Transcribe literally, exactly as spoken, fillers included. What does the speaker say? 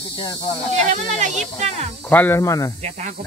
Llevémonos la Jeep, Cana. ¿Cuál, hermana?